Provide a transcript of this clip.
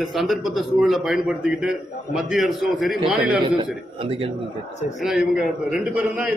சந்தர்ப்பத்தை சூழலை பயன்படுத்திக்கிட்டு மத்திய அரசும் சரி, மாநில அரசும் சரி, அந்த கேள்வி. ஏன்னா இவங்க ரெண்டு பேரும் தான்.